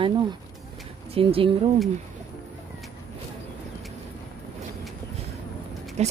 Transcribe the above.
Ano, changing room. Kasi